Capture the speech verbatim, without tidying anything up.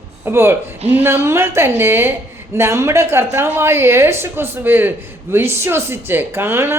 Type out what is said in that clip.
അപ്പോൾ നമ്മൾ തന്നെ നമ്മുടെ കർത്താവായ യേശു ക്രിസ്തുവിൽ വിശ്വസിച്ച് കാണാ.